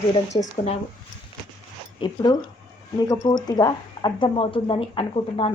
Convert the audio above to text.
దూరం చేసుకున్నావు. ఇప్పుడు నీకు పూర్తిగా అర్థమవుతుందని అనుకుంటున్నాను.